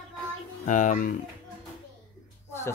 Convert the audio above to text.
It's just